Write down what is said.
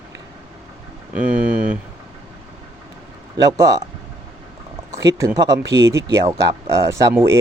แล้วก็ คิดถึงพระคัมภีร์ที่เกี่ยวกับซามูเอ